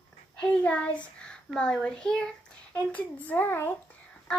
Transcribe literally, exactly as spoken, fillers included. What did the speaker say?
Hey guys, Mollywood here, and today